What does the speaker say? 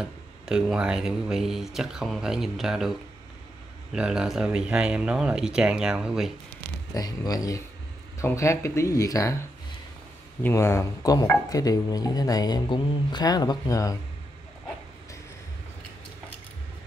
Từ ngoài thì quý vị chắc không thể nhìn ra được là tại vì hai em nó là y chang nhau quý vị. Đây mọi gì không khác cái tí gì cả. Nhưng mà có một cái điều này như thế này em cũng khá là bất ngờ.